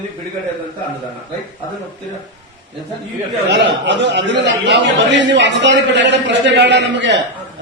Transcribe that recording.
ಬಿಡುಗಡೆ ಆದಂತ ಅನುದಾನ, ರೈಟ್? ಅದನ್ನ ಒಪ್ತೀರಾ? ಏನ್ ಸರ್? UP sir, ಅದನ್ನ ನಾವು ಬರೀ ನೀವು ಅನುದಾನ ಬಿಡುಗಡೆ ಪ್ರಶ್ನೆ ಬೇಡ ನಮಗೆ.